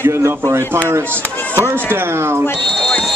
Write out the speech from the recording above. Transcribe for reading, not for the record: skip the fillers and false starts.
Good enough for a Pirates first down.